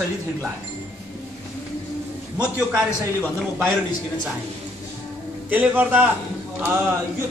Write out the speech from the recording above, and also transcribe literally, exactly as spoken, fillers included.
ठिक लाग्यो। म त्यो कार्यशैलीभन्दा म बाहिर निस्किन चाहेँ। त्यसले गर्दा यो।